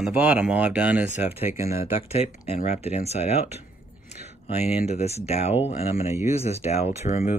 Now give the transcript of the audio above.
On the bottom, all I've done is I've taken a duct tape and wrapped it inside out on the end of this dowel, and I'm going to use this dowel to remove